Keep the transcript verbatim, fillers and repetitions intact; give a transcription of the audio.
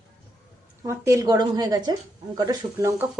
আমার তেল গরম হয়ে গেছে, আমি কটা শুকনো লঙ্কা।